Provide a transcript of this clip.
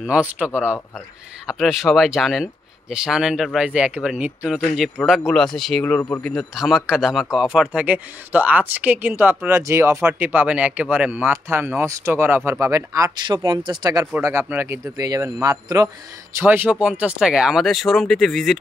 নষ্ট করা অফার। আপনারা সবাই জানেন যে শান এন্টারপ্রাইজে একেবারে নিত্য নতুন যে প্রোডাক্টগুলো আছে সেগুলোর উপর কিন্তু ধামাক্কা ধামাক্কা অফার থাকে। তো আজকে কিন্তু আপনারা যে অফারটি পাবেন একেবারে মাথা নষ্ট করা অফার পাবেন। 850 টাকার প্রোডাক্ট আপনারা কিন্তু পেয়ে যাবেন মাত্র 650 টাকায়। আমাদের শোরুমটিতে ভিজিট।